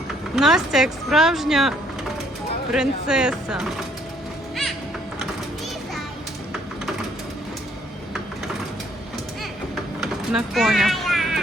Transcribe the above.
Настя як справжня принцеса. На конях.